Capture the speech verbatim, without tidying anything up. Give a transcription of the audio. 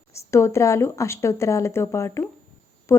స్తోత్రాలు, అష్టోత్తరాలతో పాటు.